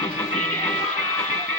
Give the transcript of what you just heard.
(no speech)